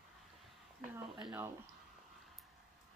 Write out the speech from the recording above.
Hello, hello.